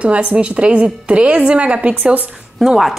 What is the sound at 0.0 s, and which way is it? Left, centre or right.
A woman's voice, right.